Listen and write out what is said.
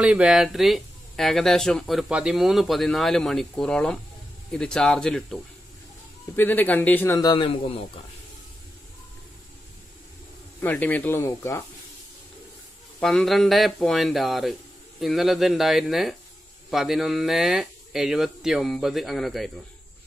ഈ ബാറ്ററി ഏകദേശം ഒരു 13-14 മണിക്കൂറോളം ഇത് ചാർജിലിട്ടു. ഇപ്പം ഇതിന്റെ കണ്ടീഷൻ എന്താണെന്ന് നമുക്കൊന്ന് നോക്കാം. മൾട്ടിമീറ്ററിൽ നോക്കുക, 12.6. ഇന്നലെ ഇത് ഉണ്ടായിരുന്നത് 11.79 അങ്ങനെയൊക്കെ ആയിരുന്നു.